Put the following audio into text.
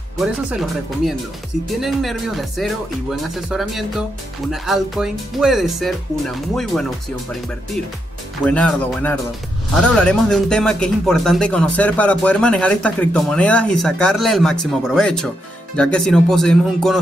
Por eso se los recomiendo. Si tienen nervios de acero y buen asesoramiento, una altcoin puede ser una muy buena opción para invertir. Buenardo, buenardo. Ahora hablaremos de un tema que es importante conocer para poder manejar estas criptomonedas y sacarle el máximo provecho, ya que si no poseemos un conocimiento